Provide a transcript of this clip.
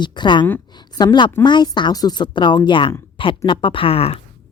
อีกครั้งสำหรับม่ายสาวสุดสตรองอย่างแพท ณปภา